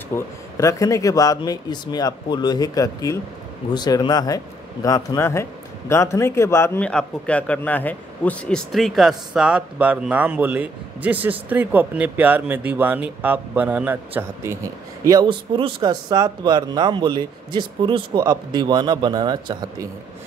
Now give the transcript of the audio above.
को रखने के बाद में इसमें आपको लोहे का कील घुसेड़ना है, गांथना है। गांथने के बाद में आपको क्या करना है, उस स्त्री का 7 बार नाम बोले जिस स्त्री को अपने प्यार में दीवानी आप बनाना चाहते हैं, या उस पुरुष का 7 बार नाम बोले जिस पुरुष को आप दीवाना बनाना चाहते हैं।